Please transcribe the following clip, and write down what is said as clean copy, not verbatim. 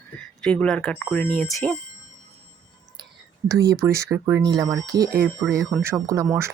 Regular কাট করে নিয়েছি, ধুয়ে পরিষ্কার করে নিলাম আর কি। এরপরে এখন সবগুলো মশলা।